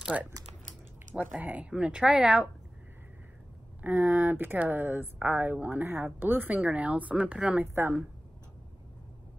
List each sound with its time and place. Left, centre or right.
0.0 s speech: centre
1.4 s speech: centre
3.8 s speech: right
7.6 s speech: right